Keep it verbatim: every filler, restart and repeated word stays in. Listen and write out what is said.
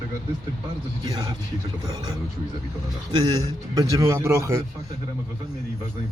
Artysty bardzo się cieszę, że dzisiejszego poranka wrócił i zawitał na naszą Ty, będzie myła brochę. W faktach R M F F M mieli ważne.